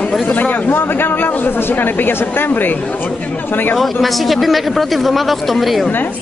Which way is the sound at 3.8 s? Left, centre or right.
Centre.